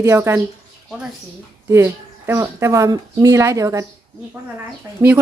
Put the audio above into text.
เดียวกัน คนละสี ดีแต่ว่ามีลายเดียวกัน มีคนละลายไป มีคน